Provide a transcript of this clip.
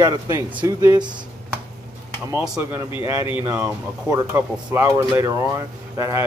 Got to think to this, I'm also going to be adding a quarter cup of flour later on. That